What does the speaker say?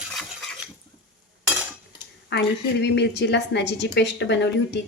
आणि हिरवी मिरची लसणाची जी पेस्ट बनवली होती.